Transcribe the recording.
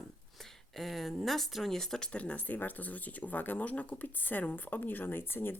Na stronie 114 warto zwrócić uwagę, można kupić serum w obniżonej cenie.